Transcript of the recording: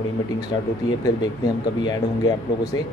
Meeting start होती है, फिर देखते हैं हम कभी ऐड होंगे आप लोगों से।